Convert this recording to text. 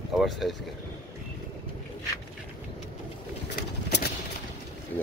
Авар сайз.